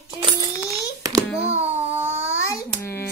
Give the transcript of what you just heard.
Tree, ball.